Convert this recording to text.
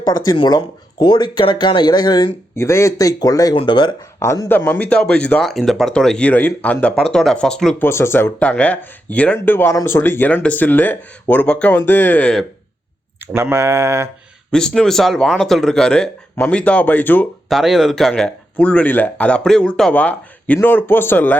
படத்தின் மூலம் கோடிக்கணக்கான இளைஞர்களின் இதயத்தை கொள்ளை கொண்டவர் அந்த மமிதா பைஜு தான் இந்த படத்தோட ஹீரோயின். அந்த படத்தோட ஃபர்ஸ்ட் லுக் போஸ்டர்ஸை விட்டாங்க. இரண்டு வானம்னு சொல்லி இரண்டு சில்லு. ஒரு பக்கம் வந்து நம்ம விஷ்ணு விஷால் வானத்தில் இருக்கார், மமிதா பைஜு தரையில் இருக்காங்க புல்வெளியில். அது அப்படியே உல்டாவா இன்னொரு போஸ்டரில்.